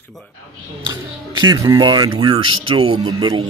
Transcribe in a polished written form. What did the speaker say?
Keep in mind, we are still in the middle